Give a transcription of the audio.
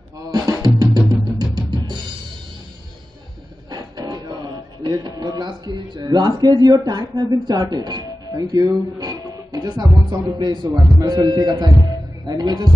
We got Glass Cage. And Glass Cage, your time has been started. Thank you. We just have one song to play, so I might as well take our time. And we're just